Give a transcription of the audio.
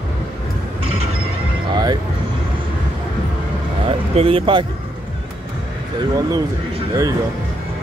All right. All right. Put it in your pocket so you won't lose it. There you go.